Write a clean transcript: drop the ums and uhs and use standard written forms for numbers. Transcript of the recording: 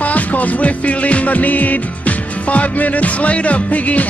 Fast 'cause we're feeling the need. 5 minutes later, pigging.